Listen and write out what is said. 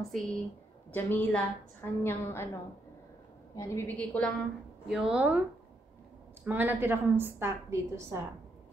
Si Jamila sa kanyang ano. Yan, ibibigay ko lang yung mga natira kong stock dito sa